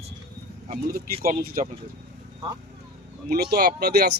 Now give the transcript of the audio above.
আর মূলত কি কর্মসূচি আপনাদের? হ্যাঁ? মূলত আপনাদের।